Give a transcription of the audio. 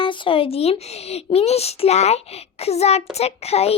Söyleyeyim. Minişler kızakta kayıyor.